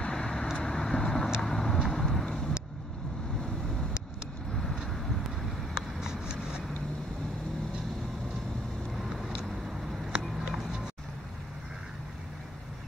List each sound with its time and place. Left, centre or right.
0.0 s vehicle: centre
5.8 s vehicle: centre
8.9 s vehicle: centre
9.4 s a sound: centre